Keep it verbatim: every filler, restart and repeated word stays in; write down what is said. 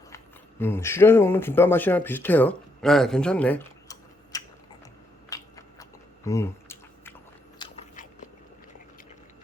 음, 시중에서 먹는 김밥 맛이랑 비슷해요. 네, 괜찮네. 음.